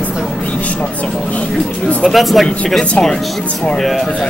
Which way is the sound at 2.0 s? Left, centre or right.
Centre.